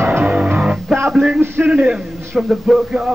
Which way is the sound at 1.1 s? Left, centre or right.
Centre.